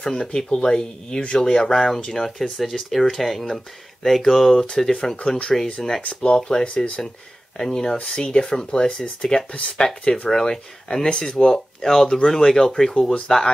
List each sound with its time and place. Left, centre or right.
0.0 s speech: left
6.0 s speech: left
7.5 s speech: centre; by 10.3 s left
10.3 s speech: centre
12.1 s speech: centre